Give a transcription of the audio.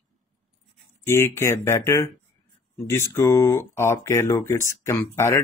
एक है बेटर, जिसको आप कह लो कि it's.